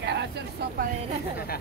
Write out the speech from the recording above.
Va a hacer sopa de erizo.